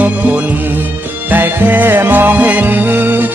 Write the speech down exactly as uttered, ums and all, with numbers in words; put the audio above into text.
อบอุ่น ได้แค่มองเห็น